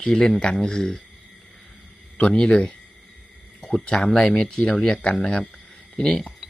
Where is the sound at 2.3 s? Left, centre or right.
Left.